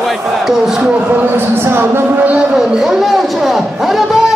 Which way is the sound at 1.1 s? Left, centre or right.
Right.